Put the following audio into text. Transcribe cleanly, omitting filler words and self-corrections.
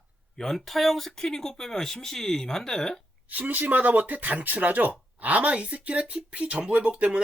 연타형 스킬인 거 빼면 심심한데? 심심하다 못해 단출하죠. 아마 이 스킬의 TP 전부 회복 때문에.